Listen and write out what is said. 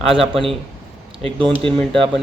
आज आपण एक 2-3 मिनटं आपण.